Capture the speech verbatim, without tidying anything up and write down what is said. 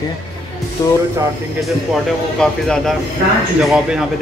तो चार्जिंग के जो स्पॉट है वो काफ़ी ज़्यादा जगहों पे यहाँ पे।